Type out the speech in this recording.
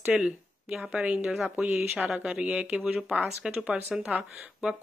Still यहाँ पर angels आपको ये इशारा कर रही है कि वो जो पास्ट का जो पर्सन था वो आपको।